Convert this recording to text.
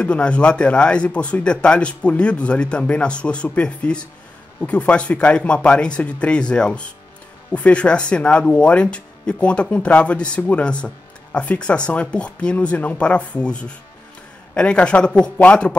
Nas laterais e possui detalhes polidos ali também na sua superfície, o que o faz ficar aí com uma aparência de três elos. O fecho é assinado Orient e conta com trava de segurança. A fixação é por pinos e não parafusos. Ela é encaixada por quatro